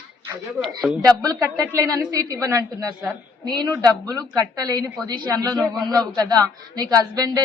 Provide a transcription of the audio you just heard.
డబ్బులు కట్టట్లేనని సీట్ ఇవ్వను అంటున్నారు సార్. నేను డబ్బులు కట్టలేని పొజిషన్ లో నువ్వు ఉన్నావు కదా, నీకు హస్బెండ్.